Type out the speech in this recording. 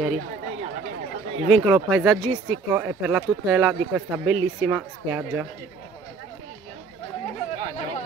Il vincolo paesaggistico è per la tutela di questa bellissima spiaggia.